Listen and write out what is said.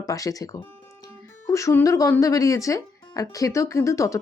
পাশে থেকো। খুব সুন্দর গন্ধ বেরিয়েছে আর খেতেও কিন্তু তত।